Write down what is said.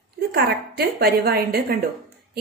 ഇത് കറക്റ്റ് പരുവായിട്ട് കണ്ടോ.